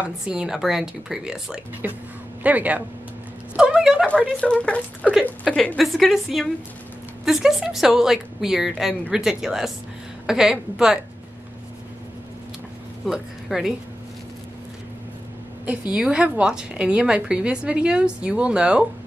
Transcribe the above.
Haven't seen a BrandU previously. There we go. Oh my god, I'm already so impressed. Okay, this is gonna seem so like weird and ridiculous. Okay, but look, ready? If you have watched any of my previous videos, you will know.